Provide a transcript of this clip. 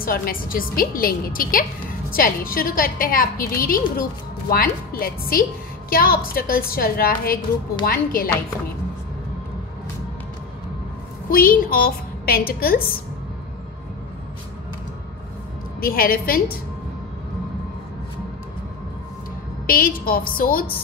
और मैसेजेस भी लेंगे, ठीक है। चलिए शुरू करते हैं आपकी reading. Group 1, let's see क्या ऑब्स्टेकल्स चल रहा है ग्रुप 1 के लाइफ में। Queen of Pentacles, the Hierophant, Page of Swords,